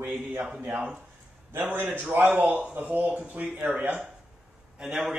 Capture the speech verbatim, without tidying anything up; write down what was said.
Wavy up and down. Then we're gonna drywall the whole complete area, and then we're gonna